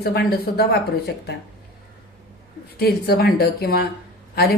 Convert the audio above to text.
भांडंसुद्धा वापरू शकता, स्टीलचं भांडं किंवा.